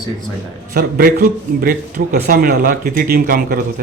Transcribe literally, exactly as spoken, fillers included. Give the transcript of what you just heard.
Sir, break through break through कसा मिळाला? किती टीम काम करत होत्या?